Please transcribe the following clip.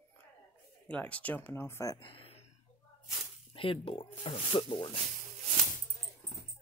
He likes jumping off that headboard or footboard.